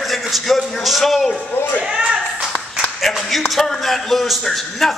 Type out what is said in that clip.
Everything that's good in your soul. And when you turn that loose, there's nothing.